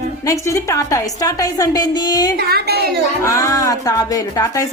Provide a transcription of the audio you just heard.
Next ఇది tortoise. Tortoise అంటే ఏంది? తాబేలు. టాటాయిస్.